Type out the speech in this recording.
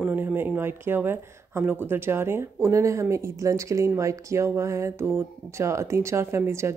उन्होंने हमें इनवाइट किया हुआ है, हम लोग उधर जा रहे हैं। उन्होंने हमें ईद लंच के लिए इनवाइट किया हुआ है। तो 3-4 फैमिलीज।